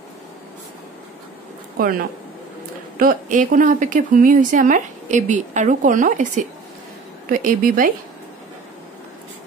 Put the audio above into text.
কৰ্ণ। তো এ কোণৰ সাপেক্ষে ভূমি হৈছে আমাৰ AB আৰু কৰ্ণ AC। তো AB বাই।